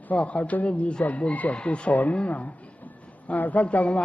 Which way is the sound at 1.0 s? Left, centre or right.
Left.